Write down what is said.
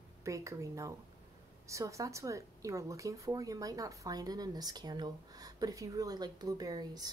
bakery note. So if that's what you're looking for, you might not find it in this candle. But if you really like blueberries,